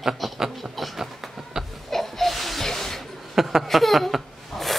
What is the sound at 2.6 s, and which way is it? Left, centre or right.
Snake, centre.